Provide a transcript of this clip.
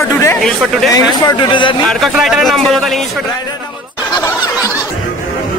Today. English for today. English for today জানি। আর কয়েকটা রাইটারের নাম বলো তাহলে। English for.